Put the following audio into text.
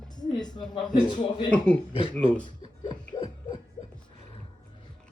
To nie jest normalny człowiek. Luz.